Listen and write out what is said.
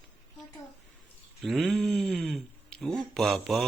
ও বাবা।